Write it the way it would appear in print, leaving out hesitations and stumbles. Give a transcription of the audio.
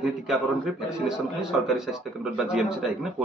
টীকাকৰণখিনি, ভেকচিনেশ্যনখিনি চৰকাৰী স্বাস্থ্য কেন্দ্ৰত বা জিএমচিত আহি কিনে।